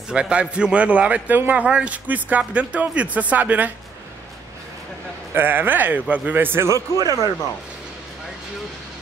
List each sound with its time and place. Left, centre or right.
0.1 s a man's voice: centre
5.3 s a man's voice: right
6.9 s speech: left